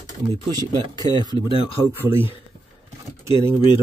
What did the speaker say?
And we push it back carefully without hopefully getting rid